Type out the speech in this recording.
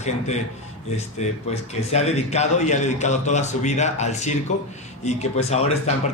Gente pues que se ha dedicado y ha dedicado toda su vida al circo y que pues ahora están.